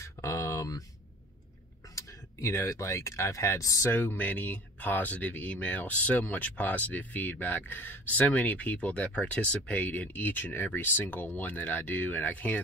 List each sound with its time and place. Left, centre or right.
0.0 s a sound: left
2.0 s speech: left
3.9 s speech: left